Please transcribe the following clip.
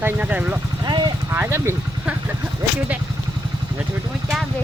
થાય ના કઈ આ કે બી વેચી દે, વેચી દે. હું ચા.